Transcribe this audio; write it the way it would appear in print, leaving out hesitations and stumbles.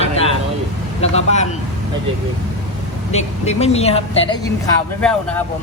แล้วก็บ้าน เด็ก เด็กไม่มีครับ แต่ได้ยินข่าวแว่วๆนะครับผม.